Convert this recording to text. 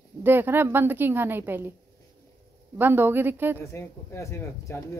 देख रहे हैं बंद की नहीं, पहले बंद होगी दिखे तो। ऐसे ऐसे में चालू है।